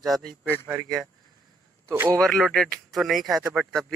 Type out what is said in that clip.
ज़्यादा ही पेट भर गया, तो ओवरलोडेड तो नहीं खाए थे, बट तब भी।